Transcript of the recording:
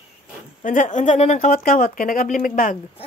Unsa na nang kawat-kawat kay nag-abli mig bag.